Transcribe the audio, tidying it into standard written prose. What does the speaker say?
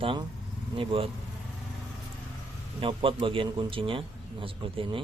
Ini buat nyopot bagian kuncinya. Nah, seperti ini.